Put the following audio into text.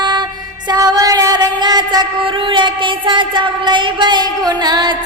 सावळ्या रंगाचा, कुरुळ्या केसाचा, लई बाई गुणाचा.